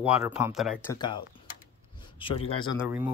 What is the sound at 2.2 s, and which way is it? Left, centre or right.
Speech, centre.